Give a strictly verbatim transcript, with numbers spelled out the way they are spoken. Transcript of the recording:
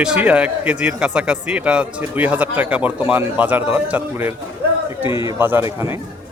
বেশি, এক কেজির কাছাকাছি। এটা হচ্ছে দুই হাজার টাকা বর্তমান বাজার দর, চাঁদপুরের একটি বাজার এখানে।